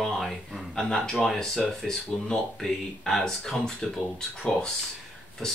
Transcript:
And that drier surface will not be as comfortable to cross for